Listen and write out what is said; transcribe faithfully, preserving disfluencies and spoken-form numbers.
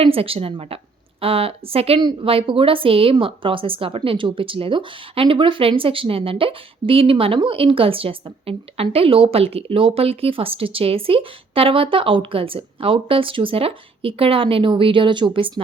Front section అనమాట. Second వైపు కూడా సేమ్ ప్రాసెస్ కాబట్టి నేను చూపించలేదు. అండ్ ఇప్పుడు ఫ్రంట్ సెక్షన్ ఏంటంటే దీన్ని మనము ఇన్కల్స్ చేస్తాం. అంటే లోపలికి లోపలికి ఫస్ట్ చేసి తర్వాత out curls. Out curls చూసారా, ఇక్కడ నేను వీడియోలో చూపిస్తున్నాను.